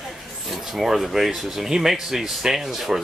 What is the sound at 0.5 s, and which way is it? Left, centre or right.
Speech, centre.